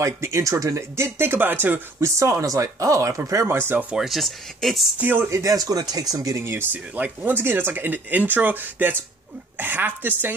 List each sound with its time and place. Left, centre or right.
0.0 s speech: right
3.4 s speech: right
3.9 s speech: centre
4.9 s speech: right
5.3 s speech: right
6.4 s speech: right